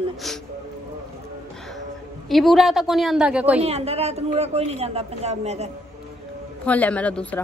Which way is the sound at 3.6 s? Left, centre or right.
Centre.